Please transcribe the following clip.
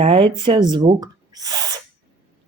Звук С.